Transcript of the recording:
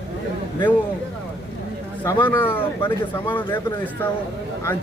మేము సమాన పనికి సమాన వేతనం ఇస్తాము అని.